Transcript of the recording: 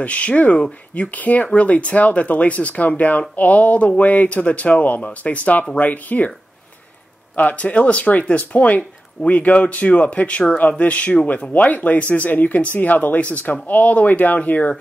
The shoe, you can't really tell that the laces come down all the way to the toe almost. They stop right here. To illustrate this point, we go to a picture of this shoe with white laces, and you can see how the laces come all the way down here.